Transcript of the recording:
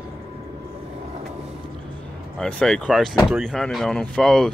I say Chrysler 300 on them foes.